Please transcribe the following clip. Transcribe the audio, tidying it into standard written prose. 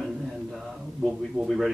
And we'll be ready.